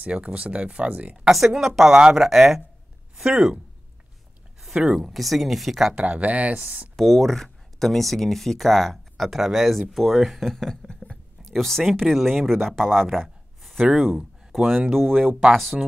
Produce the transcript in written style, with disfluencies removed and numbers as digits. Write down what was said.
É o que você deve fazer. A segunda palavra é through. Through, que significa através, por, também significa através e por. Eu sempre lembro da palavra through quando eu passo num